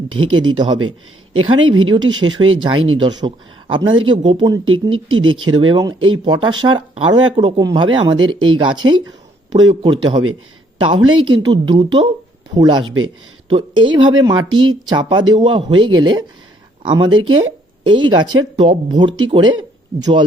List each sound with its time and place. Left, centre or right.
0.1 s speech: right
0.8 s speech: right
1.9 s speech: centre
2.4 s speech: right
3.0 s speech: centre
4.6 s speech: right
5.0 s speech: right
5.3 s speech: right
5.5 s speech: right
5.9 s speech: right
6.2 s a woman's voice: centre